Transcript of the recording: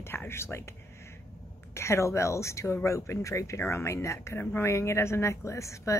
Attached like kettlebells to a rope and draped it around my neck, and I'm wearing it as a necklace. But